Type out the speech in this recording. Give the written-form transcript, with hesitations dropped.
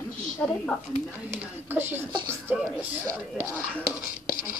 Shut it up. Because she's upstairs, so yeah.